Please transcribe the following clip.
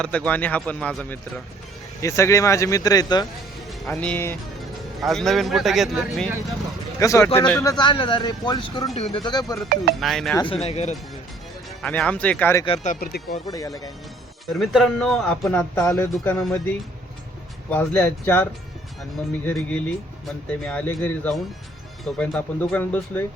सार्थक वाणी हा पण माझा मित्र. हे सगळे माझे मित्र आहेत आणि आज नवीन बुटं घेतलेत मी. कसं वाटतं? दुकानातूनच आणलं अरे, पॉलिश करून ठेवून देतो काय परत तू? नाही नाही, असं नाही करत मी. आणि आमचे एक कार्यकर्ता प्रतीक पवार कुठे गेला काय नाही. तर मित्रांनो, आपण आत्ता आलोय दुकानामध्ये. वाजले आहेत 4 आणि मम्मी घरी गेली, म्हणते मी आले घरी जाऊन. तोपर्यंत आपण दुकानात बसलोय.